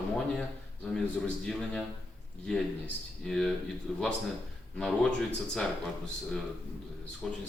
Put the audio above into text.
Гармонія, замість розділення єдність. І власне, народжується церква, сходження.